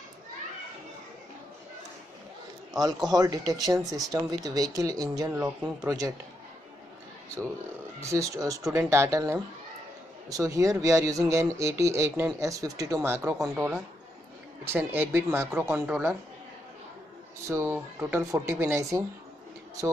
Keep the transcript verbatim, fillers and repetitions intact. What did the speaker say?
Alcohol detection system with vehicle engine locking project. So this is a student title name. So here we are using an A T eighty-nine S fifty-two microcontroller. It's an eight bit microcontroller. So total forty pin I C. So